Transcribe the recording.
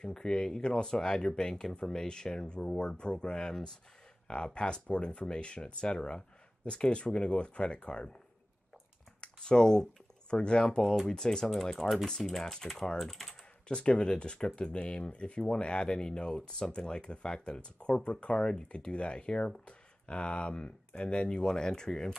Can create. You can also add your bank information, reward programs, passport information, etc. In this case, we're going to go with credit card. So for example, we'd say something like RBC MasterCard. Just give it a descriptive name. If you want to add any notes, something like the fact that it's a corporate card, you could do that here. And then you want to enter your